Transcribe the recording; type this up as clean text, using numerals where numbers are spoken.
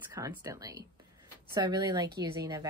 Constantly. So I really like using a